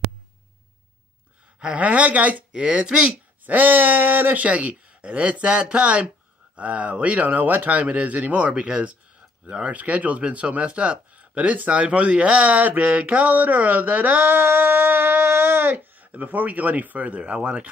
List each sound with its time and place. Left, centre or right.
1.6 s speech: right
2.5 s speech: right
3.4 s speech: right
8.5 s speech: right